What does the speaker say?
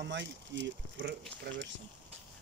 Май и проверсом.